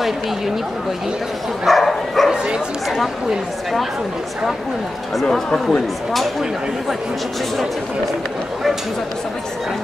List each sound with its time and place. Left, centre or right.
1.7 s dog: centre
2.3 s bow-wow: centre
3.0 s speech: centre
5.2 s speech: centre